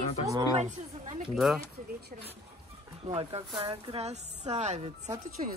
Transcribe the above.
Ну, да. Ой, какая красавица. А ты что не